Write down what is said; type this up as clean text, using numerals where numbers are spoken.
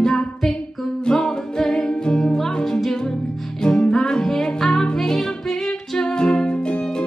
I think of all the things what you're doing. In my head I paint a picture.